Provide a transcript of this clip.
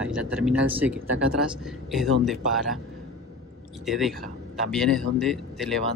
Y la terminal C, que está acá atrás, es donde para y te deja. También es donde te levanta.